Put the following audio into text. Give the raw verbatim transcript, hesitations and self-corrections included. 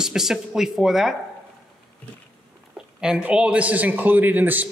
Specifically for that. And all of this is included in the